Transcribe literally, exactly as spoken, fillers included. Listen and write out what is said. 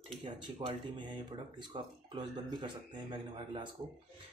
ठीक है, अच्छी क्वालिटी में है ये प्रोडक्ट। इसको आप क्लोज बंद भी कर सकते हैं मैग्नीफायर ग्लास को।